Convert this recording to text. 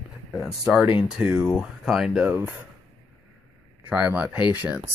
And starting to kind of try my patience.